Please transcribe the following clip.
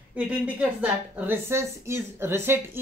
It indicates that reset is